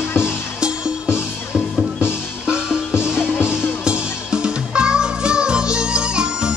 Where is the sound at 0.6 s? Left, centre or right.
Centre.